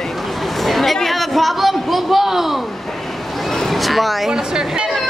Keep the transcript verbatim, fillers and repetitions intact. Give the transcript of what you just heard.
If you have a problem, boom, boom. Why?